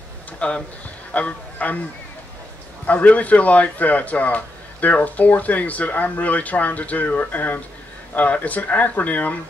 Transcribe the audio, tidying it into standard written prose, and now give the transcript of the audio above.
I really feel like that there are four things that I'm really trying to do, and it's an acronym.